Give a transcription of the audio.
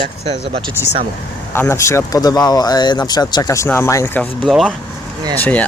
Ja chcę zobaczyć Isamu. A na przykład podobało, na przykład czekasz na Minecraft Blowa? Nie. Czy nie?